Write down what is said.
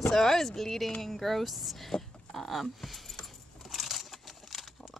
So I was bleeding and gross. Hold on.